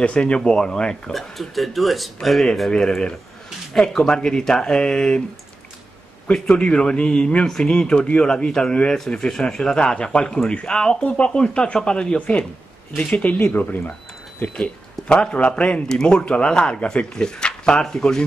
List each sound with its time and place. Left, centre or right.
0.0 s speech: left
1.1 s speech: centre
2.7 s speech: centre
6.3 s speech: centre
13.5 s speech: left
14.6 s speech: centre